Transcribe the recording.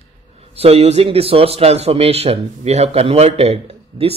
So using the source transformation, we have converted this